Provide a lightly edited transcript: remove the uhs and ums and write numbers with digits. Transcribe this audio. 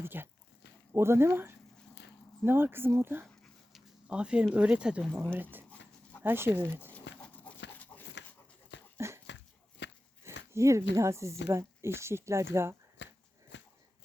Hadi gel. Orada ne var? Ne var kızım orada? Aferin, öğret hadi onu, öğret. Her şeyi öğret. Yerim ya sizi ben. Eşekler ya.